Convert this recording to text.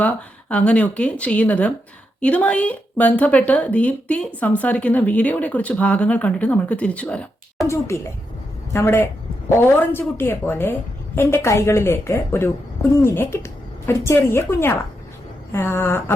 അങ്ങനെയൊക്കെ ചെയ്യുന്നത്. ഇതുമായി ബന്ധപ്പെട്ട് ദീപ്തി സംസാരിക്കുന്ന വീഡിയോയുടെ കുറച്ച് ഭാഗങ്ങൾ കണ്ടിട്ട് നമ്മൾക്ക് തിരിച്ചു വരാം. ഓറഞ്ച് കുട്ടിയില്ലേ, നമ്മുടെ ഓറഞ്ച് കുട്ടിയെ പോലെ എന്റെ കൈകളിലേക്ക് ഒരു കുഞ്ഞിനെ കിട്ടി, ഒരു ചെറിയ കുഞ്ഞാവ.